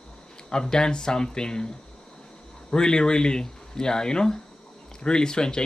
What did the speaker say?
I've done something really, really, yeah, you know, really strange.